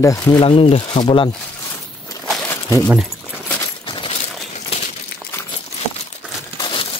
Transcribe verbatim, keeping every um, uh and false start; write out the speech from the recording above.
เด้อนี่หลังนึงเด้อหักโบราณ เฮ้ยมัน